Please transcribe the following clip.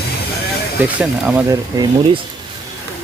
দেখছেন আমাদের এই মরিচ।